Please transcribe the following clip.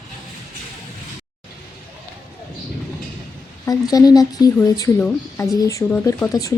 আজ জানি না কি হয়েছিল, আজকে সৌরভের কথা ছিল।